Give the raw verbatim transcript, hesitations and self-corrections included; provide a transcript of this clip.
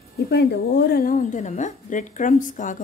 இப்போ இந்த ஓரெல்லாம் வந்து நம்ம பிரெட் க்ரம்ஸ்க்காக.